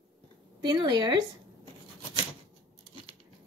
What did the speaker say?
Thin layers.